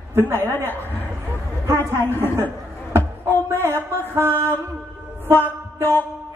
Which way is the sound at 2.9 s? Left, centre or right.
Right.